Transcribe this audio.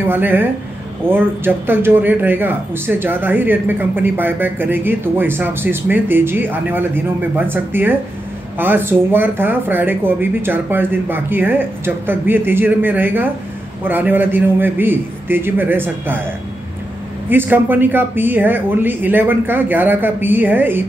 वाले हैं और जब तक जो रेट रहेगा उससे ज़्यादा ही रेट में कंपनी बायबैक करेगी, तो वो हिसाब से इसमें तेज़ी आने वाले दिनों में बन सकती है। आज सोमवार था, फ्राइडे को अभी भी 4-5 दिन बाकी है, जब तक भी ये तेज़ी में रहेगा और आने वाले दिनों में भी तेज़ी में रह सकता है। इस कंपनी का पी है ओनली 11 का, 11 का पी है।